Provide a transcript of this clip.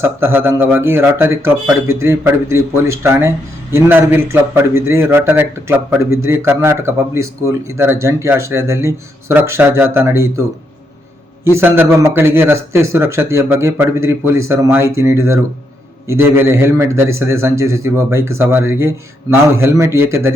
ಸಪ್ತಾಹದ ಅಂಗವಾಗಿ Rotary club Padubidri, Padubidri police ಠಾಣೆ, inner wheel club Padubidri, Rotaract club Padubidri, Karnataka public school ಇದರ ಜಂಟಿ ಆಶ್ರಯದಲ್ಲಿ ಸುರಕ್ಷಾ ಜಾಥಾ ನಡೆಯಿತು. ಈ ಸಂದರ್ಭ ಮಕ್ಕಳಿಗೆ ರಸ್ತೆ ಸುರಕ್ಷತೆಯ ಬಗ್ಗೆ ಪಡುಬಿದ್ರಿ ಪೊಲೀಸರು ಮಾಹಿತಿ ನೀಡಿದರು. ಇದೇ ವೇಳೆ ಹೆಲ್ಮೆಟ್ ಧರಿಸದೆ ಸಂಚರಿಸುತ್ತಿರುವ ಬೈಕ್ ಸವಾರರಿಗೆ ನಾವು ಹೆಲ್ಮೆಟ್ ಏಕೆ.